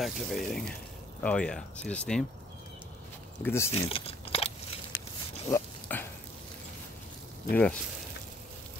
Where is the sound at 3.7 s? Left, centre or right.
Left.